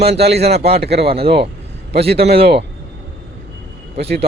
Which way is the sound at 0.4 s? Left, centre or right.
Right.